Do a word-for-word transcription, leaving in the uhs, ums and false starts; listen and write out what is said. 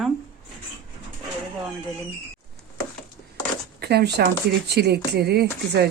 Böyle devam edelim. Krem şantili çilekleri güzel.